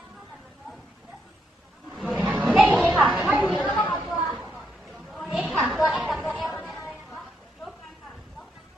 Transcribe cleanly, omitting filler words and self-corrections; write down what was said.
ไม่มีค่ะ ไม่มีก็ต้องเอาตัว x ค่ะ ตัว x กับตัว L มาทำอะไรนะคะลบกันค่ะลบกัน.